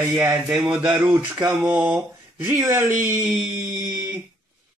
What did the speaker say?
Jedemo, da ručkamo. Živeli!